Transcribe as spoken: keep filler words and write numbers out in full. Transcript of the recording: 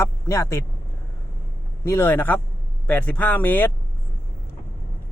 เนี่ยติด นี่เลยนะครับ แปดสิบห้า เมตร